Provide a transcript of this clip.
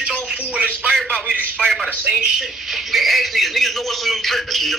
Y'all fool and inspired by, we inspired by the same shit. You can ask niggas, niggas know what's in them trenches.